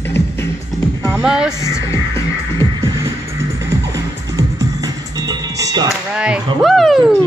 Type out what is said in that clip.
Almost. Stop. All right. Woo!